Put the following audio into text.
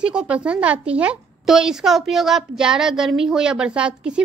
को पसंद आती है। तो इसका उपयोग आप जाड़ा, गर्मी हो या बरसात, किसी